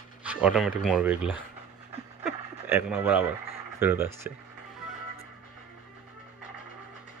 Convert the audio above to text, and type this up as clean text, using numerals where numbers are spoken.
Automatic মরবে এগুলা। এখন আবার আবার ফেরত আসছে।